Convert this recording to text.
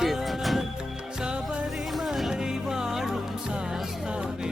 சபரிமலை வாழும் சாஸ்தாவே.